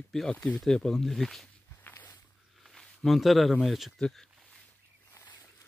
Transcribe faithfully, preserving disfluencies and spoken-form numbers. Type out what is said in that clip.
Bir aktivite yapalım dedik. Mantar aramaya çıktık.